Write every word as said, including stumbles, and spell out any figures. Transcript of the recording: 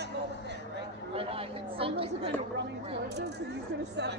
Singles are kind of running towards us, and you could have sat.